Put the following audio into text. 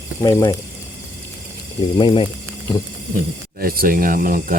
ไม่ไหม้ หรือไม่ไหม้ ได้สวยงามอลังการ